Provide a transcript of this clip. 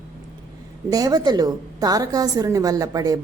దేవతలు తారకాసురుని వల్ల పడే